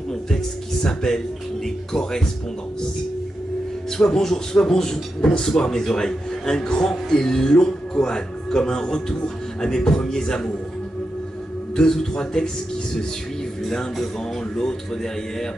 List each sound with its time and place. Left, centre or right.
0.1 s music: centre
1.9 s speech: centre
4.0 s speech: centre
11.7 s speech: centre
14.5 s speech: centre